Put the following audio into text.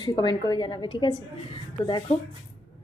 Comment করে জানাবে, ঠিক আছে? তো দেখো।